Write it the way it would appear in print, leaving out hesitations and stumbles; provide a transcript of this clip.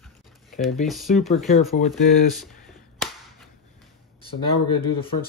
Okay, be super careful with this. So now we're gonna do the front.